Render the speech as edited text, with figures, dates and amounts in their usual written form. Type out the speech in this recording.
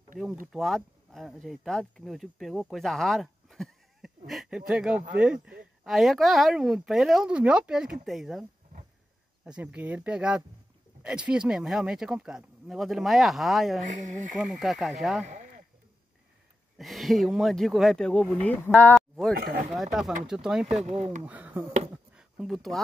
Deu um butuado ajeitado, que meu tio pegou, coisa rara. Ele pegou o peixe. Aí é coisa rara do mundo. Pra ele é um dos melhores peixes que tem, sabe? Assim, porque ele pegar é difícil mesmo, realmente é complicado. O negócio dele mais é arraia, de vez em quando um carcajá. E o mandico velho pegou bonito. Voltando, agora tá falando, o tio Toninho pegou um butuado.